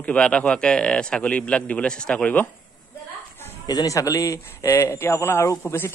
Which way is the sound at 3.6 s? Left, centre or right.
Left.